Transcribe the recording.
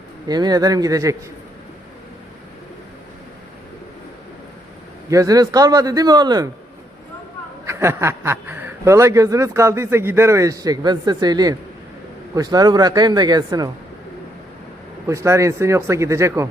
Yemin ederim gidecek. Gözünüz kalmadı değil mi oğlum? Valla gözünüz kaldıysa gider o eşek. Ben size söyleyeyim. Kuşları bırakayım da gelsin o. Kuşlar insin yoksa gidecek o.